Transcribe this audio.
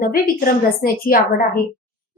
नवे विक्रम रचण्याची आवड आहे.